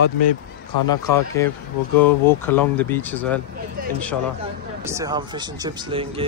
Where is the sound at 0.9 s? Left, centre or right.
Centre.